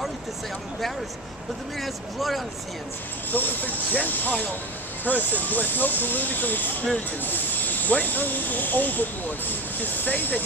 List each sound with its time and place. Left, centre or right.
1.8 s speech: centre
3.3 s speech: left